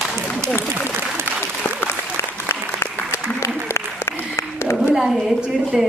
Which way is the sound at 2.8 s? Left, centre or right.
Left.